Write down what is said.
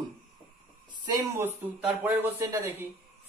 Same বস্তু। তারপরের কোশ্চেনটা দেখি।